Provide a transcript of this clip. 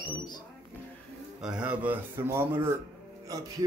I have a thermometer up here.